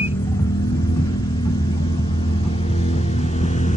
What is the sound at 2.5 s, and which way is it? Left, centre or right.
Vehicle, left.